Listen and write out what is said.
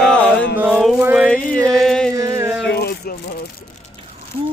No way, yeah. Чого це нахуй?